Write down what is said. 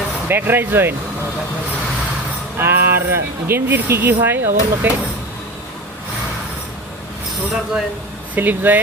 Back right join. আর গেঞ্জির কি কি হয় ওভারলকে? Shoulder join, slip join.